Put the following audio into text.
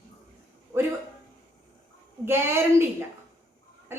ഒരു ഗ്യാരണ്ടി ഇല്ല.